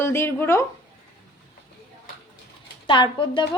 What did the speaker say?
হলদির গুঁড়ো, তারপর দেব।